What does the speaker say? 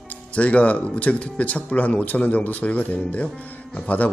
저희가 우체국 택배 착불 한 5,000원 정도 소요가 되는데요. 받아.